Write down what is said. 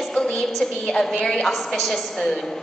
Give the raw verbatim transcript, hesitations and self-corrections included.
Is believed to be a very auspicious food.